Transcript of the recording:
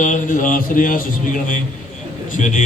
നിന്റെ ദാസരെ ആശ്വസിപ്പിക്കണമേ. ജീവന്റെ.